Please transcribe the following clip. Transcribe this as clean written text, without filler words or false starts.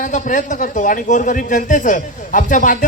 प्रयत्न करतो आणि गोरगरीब जनतेचं आमच्या माध्यम.